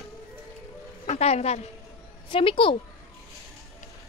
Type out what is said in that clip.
Ang tayo, tayo. Sir Miku.